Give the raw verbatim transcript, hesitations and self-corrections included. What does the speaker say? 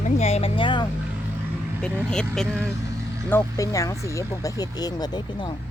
มันใหญ่มันยาว เป็นเห็ดเป็น นกเป็นหยังสียายบุ๋มก็เฮ็ดเองเบิดเด้พี่น้อง